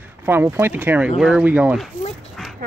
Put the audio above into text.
Fine, we'll point the camera. Where are we going?